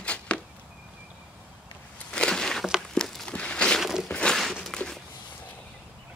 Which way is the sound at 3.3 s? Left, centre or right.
Left.